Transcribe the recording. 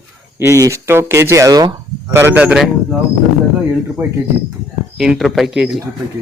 ಈ ಎಷ್ಟು ಕೆಜಿ ಅದು ತರದಾದ್ರೆ? ನಾವು ತಂದಾಗ 8 ರೂಪಾಯಿ ಕೆಜಿ ಇತ್ತು. 8 ರೂಪಾಯಿ ಕೆಜಿ. 8 ರೂಪಾಯಿ.